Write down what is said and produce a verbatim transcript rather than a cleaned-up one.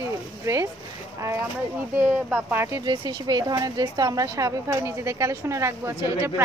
Dress. আর আমরা ঈদে বা পার্টি ড্রেস হিসেবে এই ধরনের ড্রেস তো আমরা স্বাভাবিকভাবে নিজেদের কালেকশনে রাখবো। আচ্ছা, এটা।